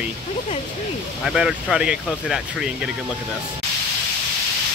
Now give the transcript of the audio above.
Look at that tree. I better try to get close to that tree and get a good look at this.